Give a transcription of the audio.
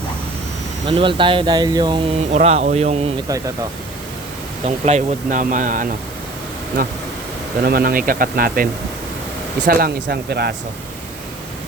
Manual tayo dahil yung ura o yung ito. Itong plywood na ano, no. Ito naman ang ikakat natin. Isa lang, isang piraso.